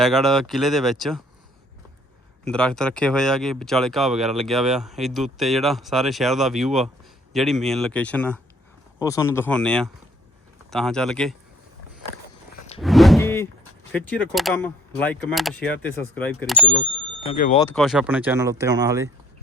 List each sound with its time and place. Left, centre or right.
0.0 s speech: centre
2.5 s speech: centre
12.8 s a sound: centre
13.9 s speech: centre
17.2 s speech: left
17.6 s speech: centre